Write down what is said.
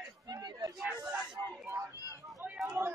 He made that shit.